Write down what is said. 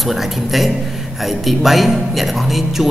Password item ទេហើយទី3អ្នកទាំងអស់នេះជួយ។